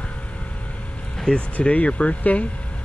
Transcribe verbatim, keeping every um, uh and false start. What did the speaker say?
Is today your birthday?